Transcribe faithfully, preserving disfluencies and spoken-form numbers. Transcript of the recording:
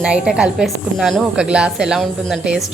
నైటే కలిపేసుకున్నాను. ఒక గ్లాస్ ఎలా ఉంటుందంటే టేస్ట్.